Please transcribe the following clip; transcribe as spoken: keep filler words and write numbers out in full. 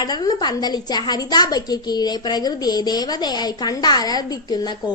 പടർന്നു പന്തലിച്ച ഹരിതാഭയ്ക്ക് കീഴെ പ്രകൃതിയെ ദേവതയായി കണ്ടാരാധിക്കുന്ന.